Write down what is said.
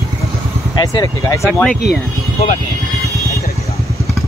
ऐसे रखिएगा, ऐसे कटने की है, कोई बात नहीं, ऐसे रखिएगा।